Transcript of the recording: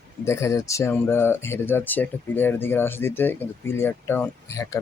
দেখা যাচ্ছে আমরা হেঁটে যাচ্ছি একটা প্লেয়ারের দিকে রাশ দিতে, কিন্তু প্লেয়ারটা হ্যাকার।